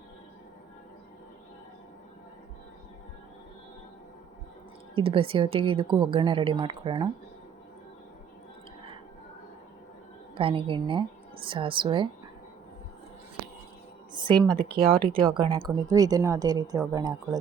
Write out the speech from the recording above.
ಇದು ಬಸಿ ಹೊತ್ತಿಗೆ ಇದಕ್ಕೂ ಒಗ್ಗರಣೆ ರೆಡಿ ಮಾಡ್ಕೊಳ್ಳೋಣ. ಪ್ಯಾನಿಗೆ ಎಣ್ಣೆ, ಸಾಸಿವೆ, ಸೇಮ್ ಅದಕ್ಕೆ ಯಾವ ರೀತಿ ಒಗ್ಗರಣೆ ಹಾಕ್ಕೊಂಡಿದ್ವಿ ಇದನ್ನು ಅದೇ ರೀತಿ ಒಗ್ಗರಣೆ ಹಾಕ್ಕೊಳ್ಳೋದು.